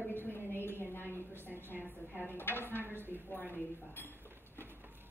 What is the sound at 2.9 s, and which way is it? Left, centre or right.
Speech, right.